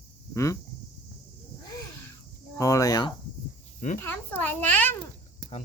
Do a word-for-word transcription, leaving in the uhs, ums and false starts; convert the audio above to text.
หืม ฮออะไรยัง ทำสวนน้ำ